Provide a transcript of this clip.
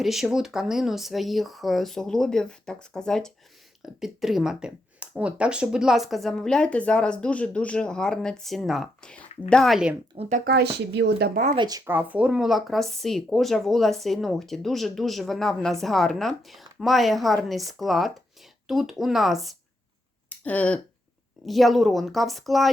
Хрящову тканину своїх суглобів, так сказати, підтримати. От, так що, будь ласка, замовляйте, зараз дуже-дуже гарна ціна. Далі, отака ще біодобавочка, формула краси, кожа, волоси і ногті. Дуже-дуже вона в нас гарна, має гарний склад. Тут у нас гіалуронка в складі.